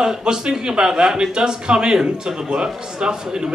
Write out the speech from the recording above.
Was thinking about that, and it does come in to the work stuff in a